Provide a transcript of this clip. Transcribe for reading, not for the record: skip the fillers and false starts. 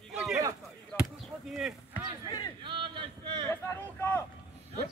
Desna ruka!